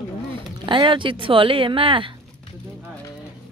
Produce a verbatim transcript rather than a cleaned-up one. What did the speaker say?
哎呀，这错了嘛。